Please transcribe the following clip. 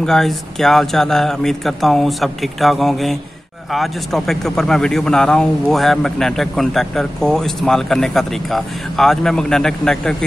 Guys, क्या हाल चाल है? उम्मीद करता हूँ सब ठीक ठाक होंगे। आज जिस टॉपिक के ऊपर मैं वीडियो बना रहा हूँ वो है मैग्नेटिक कॉन्टैक्टर को इस्तेमाल करने का तरीका। आज मैं मैग्नेटिक कॉन्टैक्टर की